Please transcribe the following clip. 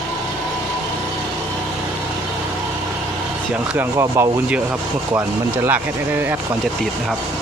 เสียงเครื่องก็เบาขึ้นเยอะครับ เมื่อก่อนมันจะลากแอดแอดแอดก่อนจะติดนะครับ